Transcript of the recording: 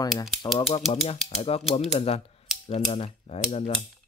Này này, sau đó các bác bấm nhá. Đấy, các bác bấm dần dần, dần dần này, đấy, dần dần.